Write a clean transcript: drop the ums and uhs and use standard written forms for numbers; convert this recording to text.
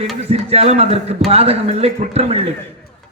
எங்கு சிரிச்சாலும் அதற்கு பாதகம் இல்லை, குற்றம் இல்லை.